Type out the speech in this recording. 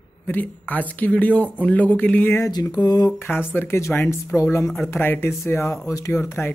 मेरी आज की वीडियो उन लोगों के लिए है जिनको खास करके joints problem, arthritis या ऑस्टियोआर्थराइटिस।